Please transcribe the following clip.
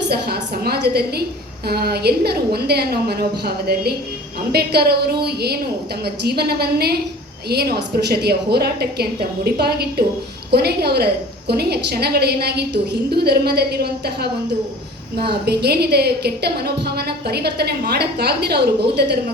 ಸಹ ಸಮಾಜದಲ್ಲಿ ಎಲ್ಲರೂ ಒಂದೇ ಅನ್ನೋ ಮನೋಭಾವದಲ್ಲಿ ಅಂಬೇಡ್ಕರ್ ಅವರು ಏನು ತಮ್ಮ ಜೀವನವನ್ನೇ ಏನು ಅಸ್ಪೃಶ್ಯತೆಯ ಹೋರಾಟಕ್ಕೆ ಅಂತ ಮುಡಿಪಾಗಿಟ್ಟು, ಕೊನೆಗೆ ಅವರ ಕೊನೆಯ ಕ್ಷಣಗಳೇನಾಗಿತ್ತು, ಹಿಂದೂ ಧರ್ಮದಲ್ಲಿರುವಂತಹ ಒಂದು ಏನಿದೆ ಕೆಟ್ಟ ಮನೋಭಾವನ ಪರಿವರ್ತನೆ ಮಾಡೋಕ್ಕಾಗ್ದಿರ ಅವರು ಬೌದ್ಧ ಧರ್ಮ.